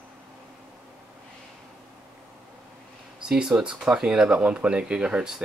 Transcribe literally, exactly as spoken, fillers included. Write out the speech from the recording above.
See, so it's clocking in at about one point eight gigahertz there.